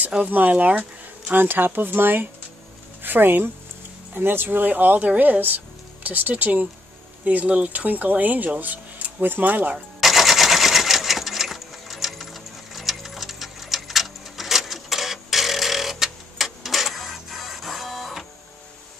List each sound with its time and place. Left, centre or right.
0.1 s speech: right
1.4 s speech: right
9.9 s sewing machine: centre